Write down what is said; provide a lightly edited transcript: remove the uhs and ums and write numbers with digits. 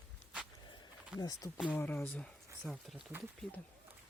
Наступного разу завтра туди підемо.